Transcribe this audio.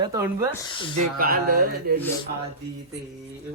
तोंड बघ. जे काल. आधी ते.